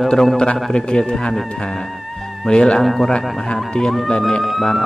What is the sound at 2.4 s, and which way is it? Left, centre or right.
Speech, left.